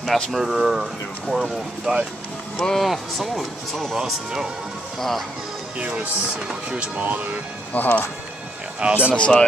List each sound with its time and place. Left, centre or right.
0.0 s speech: centre
2.5 s speech: centre
3.9 s speech: centre
5.8 s speech: right
7.0 s speech: right
7.7 s speech: left
8.7 s speech: right
9.1 s speech: left